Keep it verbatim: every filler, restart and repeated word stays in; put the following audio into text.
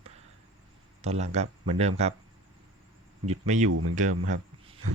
ตอนหลังก็เหมือนเดิมครับ หยุดไม่อยู่เหมือนเดิมครับ